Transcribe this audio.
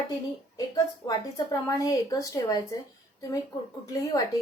वाटीनी एकच वाटीचं प्रमाण हे एकच ठेवायचं आहे, तुम्ही कुठलीही वाटी.